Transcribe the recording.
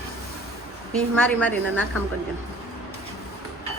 ભીં મારી મારીને નાખામ કરજો.